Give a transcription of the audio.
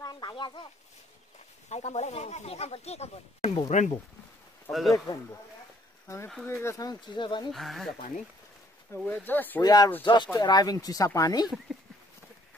Rainbow, rainbow. Great rainbow. हामी पुगेका छौँ Chisapani. Chisapani. We are just arriving Chisapani.